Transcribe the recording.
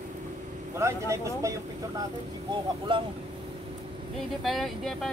Wala, hindi na pa yung picture natin. Si Buhok ako lang. Hindi pa.